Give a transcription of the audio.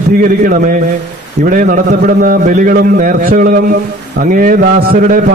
ശുദ്ധീകരിക്കണമേ. ഇവിടെ നടത്തപ്പെടുന്ന ബലികളും നേർച്ചകളും അങ്ങേ ദാസരുടെ